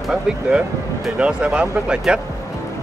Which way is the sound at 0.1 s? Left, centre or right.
Centre.